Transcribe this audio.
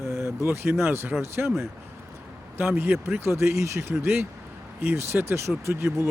Блохіна з гравцями, там є приклади інших людей, і все те, що тоді було.